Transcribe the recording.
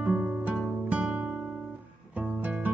(no speech)